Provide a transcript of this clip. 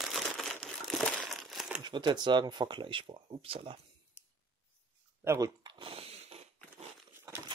Ich würde jetzt sagen, vergleichbar. Upsala. Na gut.